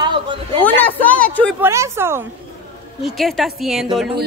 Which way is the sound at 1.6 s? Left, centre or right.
Centre.